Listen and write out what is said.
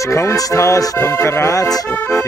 Kunsthaus von Graz.